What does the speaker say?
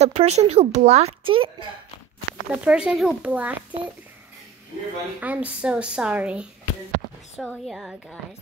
The person who blocked it, I'm so sorry. So yeah, guys.